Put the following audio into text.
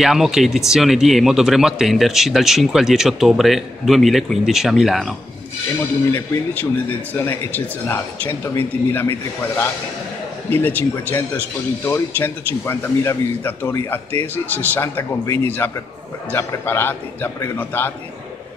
Vediamo che edizione di EMO dovremo attenderci dal 5 al 10 ottobre 2015 a Milano. EMO 2015 è un'edizione eccezionale, 120.000 metri quadrati, 1.500 espositori, 150.000 visitatori attesi, 60 convegni già preparati, già prenotati.